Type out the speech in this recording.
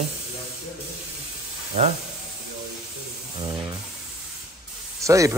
Hã? Isso aí.